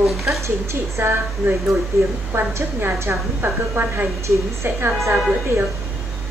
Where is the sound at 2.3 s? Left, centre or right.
Right.